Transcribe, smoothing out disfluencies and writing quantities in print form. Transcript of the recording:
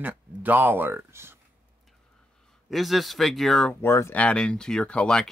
Is this figure worth adding to your collection?